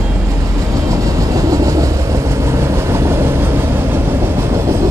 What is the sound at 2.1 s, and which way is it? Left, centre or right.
Vehicle, right.